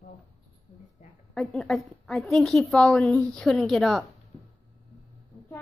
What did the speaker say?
I think he fell and he couldn't get up.